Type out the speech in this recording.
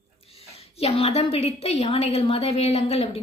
மதம் பிடித்த யானைகள், மத வேளங்கள் அப்படின்னு.